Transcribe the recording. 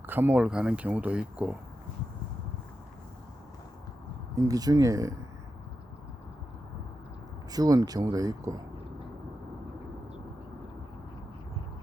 감옥을 가는 경우도 있고 임기 중에 죽은 경우도 있고.